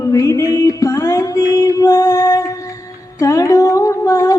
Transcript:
வினை பதிவார் தடுமாறு.